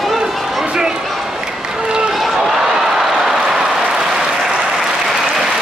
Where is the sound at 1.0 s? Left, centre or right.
Centre.